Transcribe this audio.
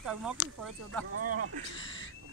Jak mokry poleciał dalej.